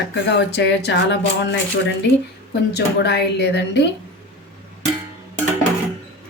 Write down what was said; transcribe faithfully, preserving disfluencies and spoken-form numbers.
చక్కగా వచ్చాయో, చాలా బాగున్నాయి చూడండి. కొంచెం కూడా ఆయిల్ లేదండి.